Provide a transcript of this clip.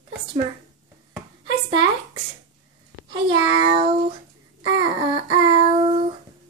Customer. Hi, Specs. Hello. Oh.